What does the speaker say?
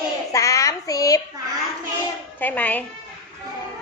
30ใช่ไหม